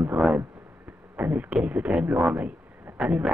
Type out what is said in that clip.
Time, and this geezer came behind me, and he